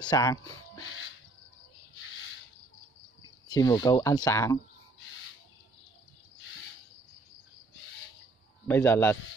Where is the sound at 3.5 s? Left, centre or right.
Centre.